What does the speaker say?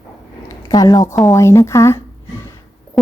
การรอคอยนะคะ